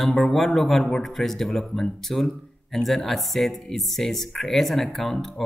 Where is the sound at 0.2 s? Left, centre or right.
Centre.